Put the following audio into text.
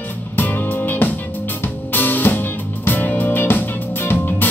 (no speech)